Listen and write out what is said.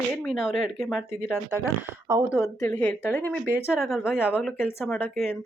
ಏನು ಮೀನಾ ಅವರೇ ಅಡುಗೆ ಮಾಡ್ತಿದ್ದೀರಾ ಅಂತಾಗ ಹೌದು ಅಂತೇಳಿ ಹೇಳ್ತಾಳೆ. ನಿಮಗೆ ಬೇಜಾರಾಗಲ್ವಾ ಯಾವಾಗಲೂ ಕೆಲಸ ಮಾಡೋಕ್ಕೆ ಅಂತ.